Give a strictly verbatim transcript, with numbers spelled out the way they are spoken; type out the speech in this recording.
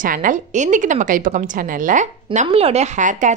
Channel. இன்றைக்கி நம்ம கைப்பக்கம் சேனலில் நம்மளோட ஹேர் கேர்.